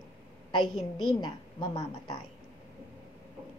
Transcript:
ay hindi na mamamatay.